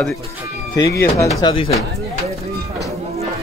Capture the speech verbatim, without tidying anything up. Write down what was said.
ठीक ही है, शादी शादी सही।